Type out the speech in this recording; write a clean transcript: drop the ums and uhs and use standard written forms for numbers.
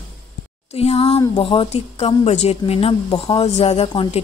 तो यहाँ हम बहुत ही कम बजट में ना बहुत ज़्यादा क्वांटिटी।